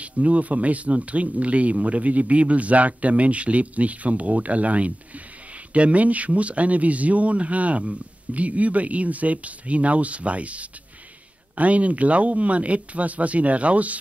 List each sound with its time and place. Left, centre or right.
0.0 s speech: right